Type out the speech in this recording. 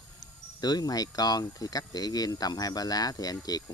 Tưới mai con khi cắt tỉa ghim tầm 2-3 lá thì anh chị cũng.